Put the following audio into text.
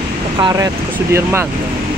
Ke Karet, ke Sudirman.